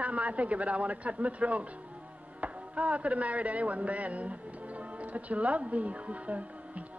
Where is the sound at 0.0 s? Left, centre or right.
Right.